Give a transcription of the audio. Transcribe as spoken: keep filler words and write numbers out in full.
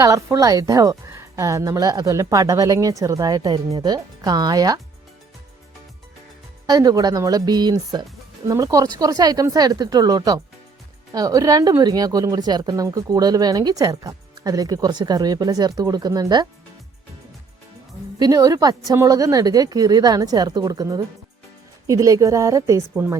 കളർഫുള്ളായിട്ട് നമ്മൾ അതുപോലെ പടവലങ്ങ ചെറുതായിട്ട് അരിഞ്ഞത്, കായ, അതിന്റെ കൂടെ നമ്മൾ ബീൻസ്, നമ്മൾ കുറച്ച് കുറച്ച് ഐറ്റംസേ എടുത്തിട്ടുള്ളൂ കേട്ടോ. ഒരു രണ്ട് മുരിങ്ങാക്കോലും കൂടി ചേർത്ത് നമുക്ക് കൂടുതൽ വേണമെങ്കിൽ ചേർക്കാം. അതിലേക്ക് കുറച്ച് കറിവേപ്പില ചേർത്ത് കൊടുക്കുന്നുണ്ട്. പിന്നെ ഒരു പച്ചമുളക് നെടുകെ കീറിയതാണ് ചേർത്ത് കൊടുക്കുന്നത്. ഇതിലേക്ക് ഒരു അര ടീസ്പൂൺ.